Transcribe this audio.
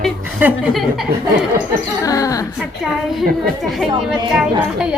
ปัจจัยปัจจัยมีปัจจัยนะ